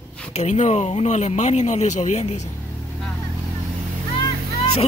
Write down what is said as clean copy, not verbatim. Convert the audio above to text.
Porque vino uno alemán y no lo hizo bien, dice. Solo